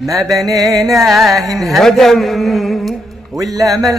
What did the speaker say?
ما بنيناه انهدم ولا ما.